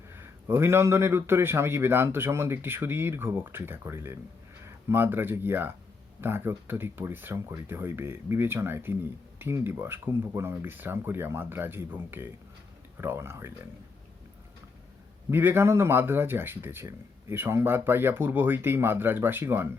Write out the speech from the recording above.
অভিনন্দনের উত্তরে স্বামীজি বেদান্ত সম্বন্ধে একটি সুদীর্ঘ বক্তৃতা করিলেন। মাদ্রাজে গিয়া তাহাকে অত্যধিক পরিশ্রম করিতে হইবে বিবেচনায় তিনি 3 দিবস কুম্ভকোণমে বিশ্রাম করিয়া মাদ্রাজি ভূমিকে রওনা হইলেন। বিবেকানন্দ মাদ্রাজে আসিতেছেন এ সংবাদ পাইয়া পূর্ব হইতেই মাদ্রাজবাসীগণ